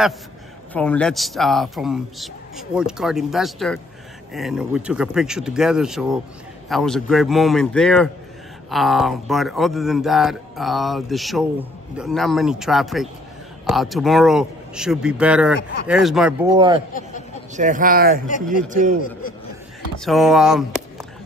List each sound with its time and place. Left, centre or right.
0.7 s a man's voice: centre
17.6 s speech: right
20.1 s speech: centre